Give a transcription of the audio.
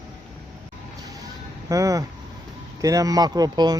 Ha. Gene Makropol'un.